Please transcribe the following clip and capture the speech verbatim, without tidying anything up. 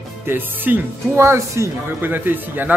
des signes, trois signes représentés ici. Il y en a.